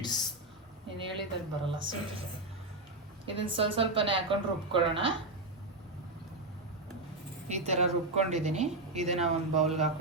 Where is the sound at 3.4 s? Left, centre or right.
Centre.